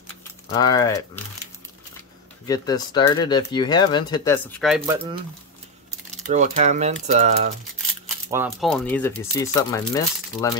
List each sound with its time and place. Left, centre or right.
0.5 s speech: centre
2.4 s speech: centre
6.2 s speech: right
8.3 s speech: centre